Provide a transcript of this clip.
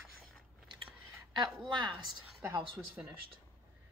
At last, the house was finished.